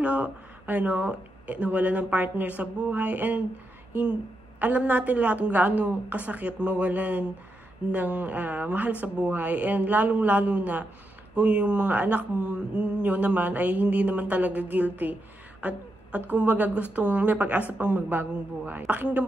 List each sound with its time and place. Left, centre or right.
0.0 s speech: centre